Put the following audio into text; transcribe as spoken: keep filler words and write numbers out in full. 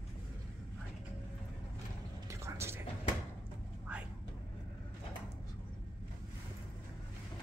はい。って感じで。はい。